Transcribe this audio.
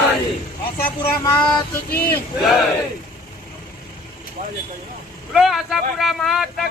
આશાપુરા માત કી. બોલો આશાપુરા માતા.